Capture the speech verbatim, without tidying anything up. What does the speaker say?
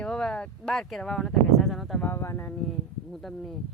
હવે બાર કેરા વાવવાના હતા, કઈ સાજા નહોતા વાવવાના. ને હું તમને.